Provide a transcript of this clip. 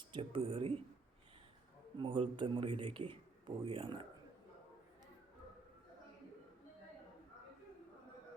Step കയറി മുകളിലത്തെ മുറിയിലേക്ക് പോവുകയാണ്.